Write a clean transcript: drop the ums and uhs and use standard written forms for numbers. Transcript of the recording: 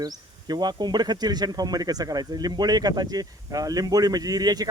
किंवा कोंबड खत चिलेशन फॉर्ममध्ये कसं करायचं, लिंबोळी खताची लिंबोळी म्हणजे युरियाची.